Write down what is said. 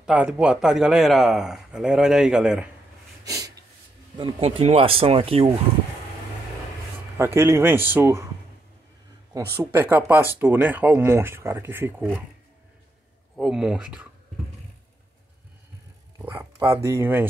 Tarde, boa tarde, galera. Galera, olha aí, galera. Dando continuação aqui aquele inversor com super capacitor, né? Olha o monstro, cara, que ficou. Olha o monstro. Lapa de inversor.